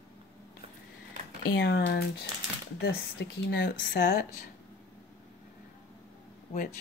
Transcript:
And this sticky note set, which